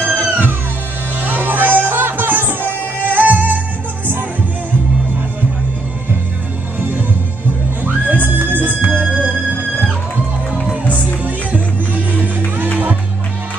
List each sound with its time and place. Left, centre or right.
0.0 s music: left
1.2 s music: right
6.8 s music: right
11.2 s music: right